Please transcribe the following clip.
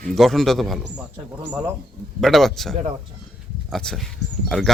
গঠনটা তো ভালো। বাচ্চার গঠন ভালো। বেটা বাচ্চা। বেটা বাচ্চা। আচ্ছা, আর।